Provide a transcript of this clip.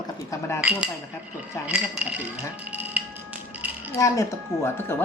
ปกติธรรมดาทั่วไปนะครับตรวจจางนี่ก็ปกตินะฮะ งานเหน็บตะกั่วถ้าเกิดว่า